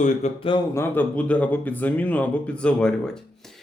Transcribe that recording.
Котел треба буде або під заміну, або підзаварювати.